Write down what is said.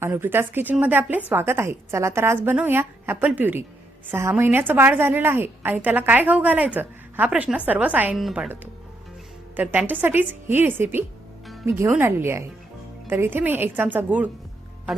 अनुप्रिता's किचनमध्ये आपले स्वागत आहे. चला तर आज बनवूया ॲपल प्युरी. 6 महिन्याचं बाळ झालेलं आहे आणि त्याला काय खाऊ घालायचं हा प्रश्न सर्वच आईंना पडतो, तर त्यांच्यासाठीच ही रेसिपी मी घेऊन आलेली आहे. तर इथे मी 1 चमचा गूळ,